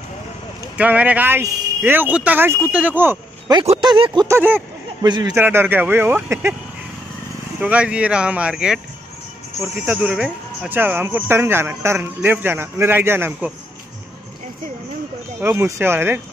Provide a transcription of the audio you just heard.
तो मेरे गाइस, ये कुत्ता, गाइस, कुत्ता देखो भाई, कुत्ता देख, कुत्ता देख। मुझे बेचारा डर गया भाई वो। तो गाइस, ये रहा मार्केट और कितना दूर है भाई? अच्छा, हमको टर्न जाना, टर्न लेफ्ट जाना, नहीं, राइट जाना हमको। ऐसे जाना हमको। वो मुझसे वाला देख।